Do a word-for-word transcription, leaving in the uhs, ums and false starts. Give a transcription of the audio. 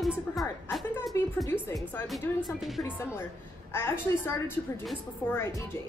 Super hard. I think I'd be producing, so I'd be doing something pretty similar. I actually started to produce before I D J'd.